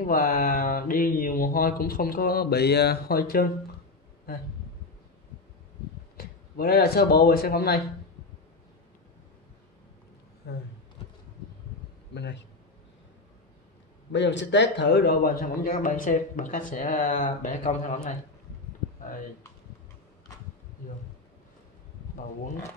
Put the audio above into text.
Và đi nhiều mồ hôi cũng không có bị hôi chân. Và đây là sơ bộ về sản phẩm này. Bên này. Bây giờ mình sẽ test thử độ bền sản phẩm cho các bạn xem bằng cách sẽ bẻ cong sản phẩm này. Đây. Và quấn.